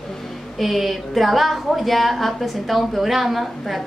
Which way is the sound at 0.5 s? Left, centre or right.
Centre.